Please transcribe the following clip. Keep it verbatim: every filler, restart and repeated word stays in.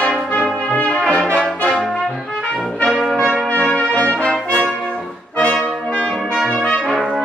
(no speech)